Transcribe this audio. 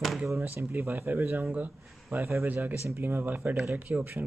Phone के ऊपर मैं सिंपली वाईफाई पे जाऊंगा। वाईफाई पे जाके सिंपली मैं वाईफाई डायरेक्ट के ऑप्शन।